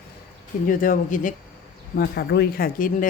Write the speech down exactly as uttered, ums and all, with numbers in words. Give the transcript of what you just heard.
กินอยู่แต่ว่าบ่กินจักมาค่ะรุยค่ะกินเด้อ.